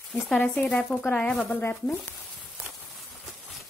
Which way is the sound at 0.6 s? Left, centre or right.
Centre.